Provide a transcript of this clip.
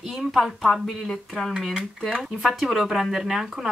Impalpabili letteralmente. Infatti volevo prenderne anche un